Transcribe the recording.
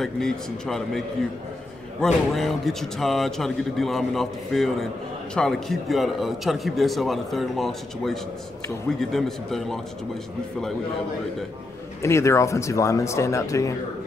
Techniques and try to make you run around, get you tired, try to get the D lineman off the field, and try to keep you out of, try to keep themselves out of third and long situations. So if we get them in some third and long situations, we feel like we can have a great day. Any of their offensive linemen stand out to you?